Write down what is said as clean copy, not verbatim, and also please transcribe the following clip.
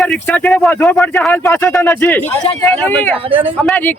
રિક્ષા છે, બધો પડશે હાલ પાછો તો નથી. રિક્ષા છે. અમે.